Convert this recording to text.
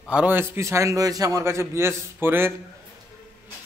আরও SP shine রয়েছে আমার কাছে BS4-এর।